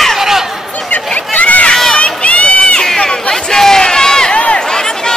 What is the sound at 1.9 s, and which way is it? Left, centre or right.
Run, left.